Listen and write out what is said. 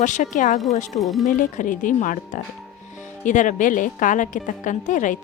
ವರ್ಷಕ್ಕೆ ಆಗುವಷ್ಟು ಒಮ್ಮೆಲೇ ಖರೀದಿ ಮಾಡುತ್ತಾರೆ. ಇದರ ಬೆಲೆ ಕಾಲಕ್ಕೆ ತಕ್ಕಂತೆ ರೈತ.